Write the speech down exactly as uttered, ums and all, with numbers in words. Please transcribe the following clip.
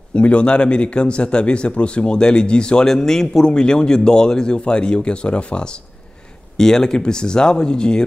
Um milionário americano certa vez se aproximou dela e disse: olha, nem por um milhão de dólares eu faria o que a senhora faz. E ela, que precisava de dinheiro,